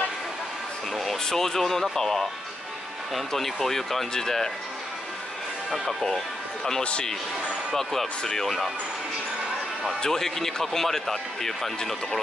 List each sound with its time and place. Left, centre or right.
0.9 s speech: centre
5.7 s speech: centre
6.8 s speech: left
7.7 s speech: centre
10.0 s speech: centre